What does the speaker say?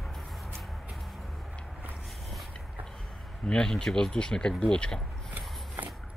Мягенький, воздушный, как булочка.